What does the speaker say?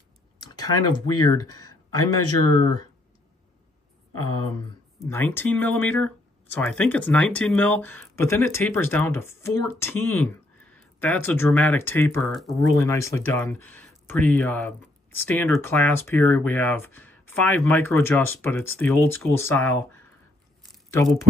Kind of weird. I measure 19 millimeter. So I think it's 19 mil, but then it tapers down to 14. That's a dramatic taper, really nicely done. Pretty standard clasp here. We have 5 micro adjusts, but it's the old school style double push.